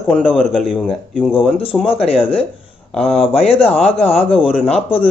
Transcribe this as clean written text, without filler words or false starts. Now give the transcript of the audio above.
கொண்டவர்கள் இவங்க. இவங்க வந்து சும்மா கிடையாது. வயது ஆக ஆக ஒரு 40